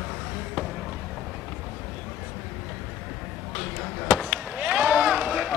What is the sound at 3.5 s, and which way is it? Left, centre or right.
Chop, centre.